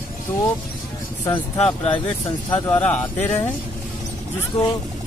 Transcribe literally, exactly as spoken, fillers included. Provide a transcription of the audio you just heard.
तो वो संस्था, प्राइवेट संस्था द्वारा आते रहे, जिसको।